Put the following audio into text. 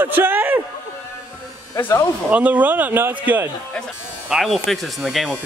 Trey! It's over. On the run up. No, it's good. I will fix this and the game will.